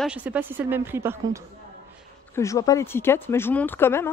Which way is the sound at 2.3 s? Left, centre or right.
Centre.